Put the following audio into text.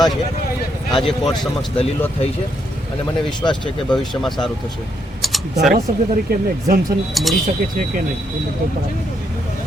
છે. આજે કોર્ટ સમક્ષ દલીલો થઈ છે અને મને વિશ્વાસ છે કે ભવિષ્યમાં સારું થશે. ધારાસભ્ય તરીકે એમને એક્ઝમ્પશન મળી શકે છે કે નહીં, એ મુદ્દો પર.